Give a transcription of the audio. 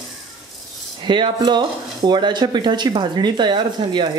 हे आपलं वड्याच्या पिठाची भाजणी तयार झाली आहे.